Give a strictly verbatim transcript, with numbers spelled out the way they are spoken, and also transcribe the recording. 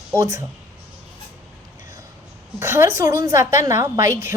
ओझं. घर सोडून जाताना बाई घेऊन.